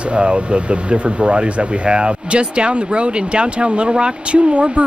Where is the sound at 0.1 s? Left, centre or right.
Right.